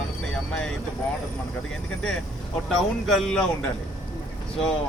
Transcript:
అనుకున్న ఈ అమ్మాయి అయితే బాగుంటుంది మనకు అది, ఎందుకంటే ఒక టౌన్ గర్ల్లా ఉండాలి. సో.